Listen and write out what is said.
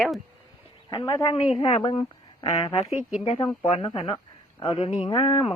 หันมาทางนี้ค่ะเบิ่ง ผักซีกินยายทองปอนเนาะค่ะเนาะเอาเดี๋ยวนี้งาม